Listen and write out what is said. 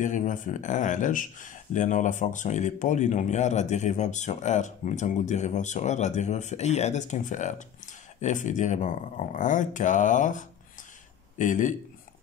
Dérivable في 1، علاش؟ لأنه la fonction elle est polynomiale، راه dérivable sur R. ملي تنقول dérivable sur R، راه dérivable في اي عدد كاين في R. F est dérivable en 1 car elle est.